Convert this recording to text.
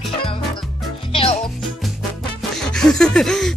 Of the belt.